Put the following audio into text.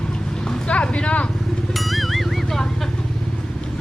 แซ่บพี่น้อง ก่อน